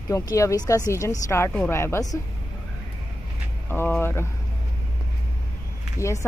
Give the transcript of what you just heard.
क्योंकि अब इसका सीजन स्टार्ट हो रहा है बस। और ये।